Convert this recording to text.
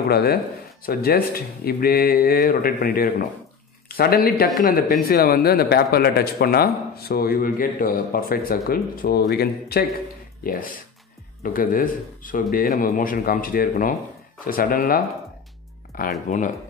கூடாது. So just இப்படியே rotate பண்ணிகிட்டே இருக்கணும். சடன்லி டக்குன்னு அந்த பென்சிலை வந்து அந்த பேப்பரில் டச் பண்ணால் so you will get perfect circle. So we can check. Yes, look at this. So இப்படியே நம்ம மோஷன் காமிச்சிட்டே இருக்கணும். ஸோ சடனாக அப்படி போகணும்.